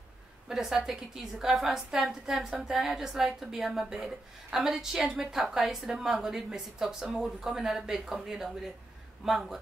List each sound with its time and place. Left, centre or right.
0.5 s a woman's voice: centre